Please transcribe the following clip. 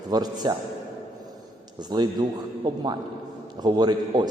Творця. Злий дух обманює, говорить: ось.